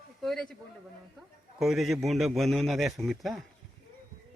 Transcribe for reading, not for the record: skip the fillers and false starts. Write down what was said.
कोयऱ्याचे बोंड बनवतो. कोयऱ्याचे बोंड बनवणाऱ्या सुमित्रा.